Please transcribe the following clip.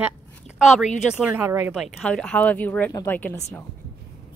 Aubrey, you just learned how to ride a bike. How have you ridden a bike in the snow?